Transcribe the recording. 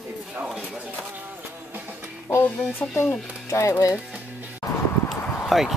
Well, then something to dry it with. Hi.